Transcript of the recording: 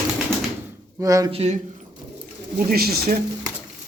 Bu erkeği. Bu dişisi.